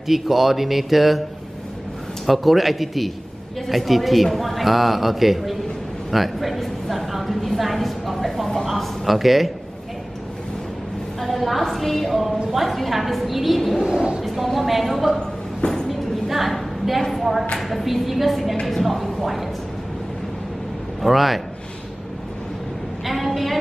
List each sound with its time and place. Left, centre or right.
0.1 s speech: centre
2.2 s a man's voice: centre
6.1 s a sound: centre
11.1 s a sound: centre
11.7 s a woman's voice: centre
12.1 s a man's voice: centre
13.7 s a woman's voice: right
14.2 s a man's voice: centre
15.6 s music: left
16.3 s a sound: centre
17.2 s a man's voice: centre
21.0 s a man's voice: centre
23.0 s a sound: centre